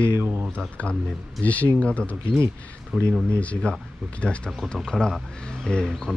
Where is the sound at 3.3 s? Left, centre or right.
Left.